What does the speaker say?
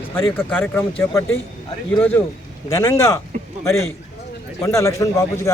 మరి యొక్క కార్యక్రమం చేపట్టి ఈరోజు ఘనంగా మరి కొండా లక్ష్మణ్ బాపూజీ.